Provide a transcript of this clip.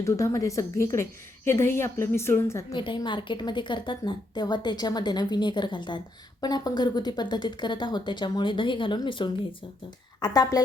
दुधामध्ये सगळीकडे हे दही आपलं मिसळून जातं. मिठाई मार्केटमध्ये करतात ना तेव्हा त्याच्यामध्ये ना विनेगर घालतात, पण आपण घरगुती पद्धतीत करत आहोत त्याच्यामुळे दही घालून मिसळून घ्यायचं. आता आपल्याला.